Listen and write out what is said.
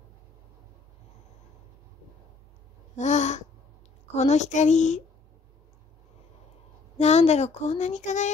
わあ、この光。なんだろう、こんなに輝